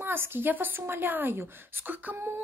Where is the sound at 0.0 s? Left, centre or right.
Right.